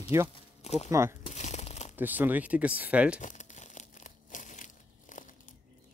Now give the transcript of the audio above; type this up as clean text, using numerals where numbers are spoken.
Hier, guckt mal, das ist so ein richtiges Feld.